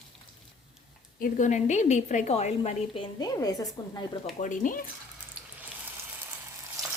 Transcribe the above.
ఇదిగోనండి, డీప్ ఫ్రైకి ఆయిల్ మరిగిపోయింది. వేసేసుకుంటున్నాను ఇప్పుడు పకోడీని.